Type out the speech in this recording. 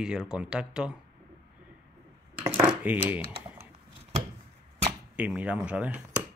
Vídeo el contacto y miramos a ver.